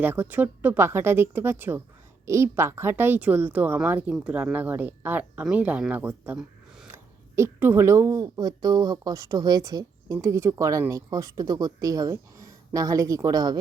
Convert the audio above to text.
দেখো ছোট্ট পাখাটা দেখতে পাচ্ছ? এই পাখাটাই চলতো আমার কিন্তু রান্নাঘরে, আর আমি রান্না করতাম। একটু হলেও হয়তো কষ্ট হয়েছে, কিন্তু কিছু করার নেই, কষ্ট তো করতেই হবে, না হলে কী করে হবে।